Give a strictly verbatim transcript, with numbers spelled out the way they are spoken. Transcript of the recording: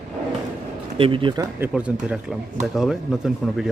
এই ভিডিওটা এ পর্যন্তই রাখলাম, দেখা হবে নতুন কোনো ভিডিও।